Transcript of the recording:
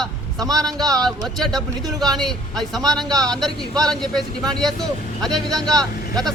సమానంగా వచ్చే డబ్బు నిధులు కానీ అవి సమానంగా అందరికీ ఇవ్వాలని చెప్పేసి డిమాండ్ చేస్తూ, అదేవిధంగా గత